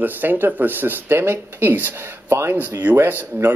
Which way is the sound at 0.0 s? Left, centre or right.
Right.